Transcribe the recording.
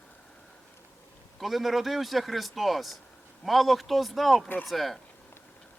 Коли народився Христос, мало хто знав про це.